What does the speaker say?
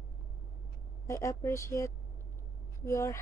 I appreciate your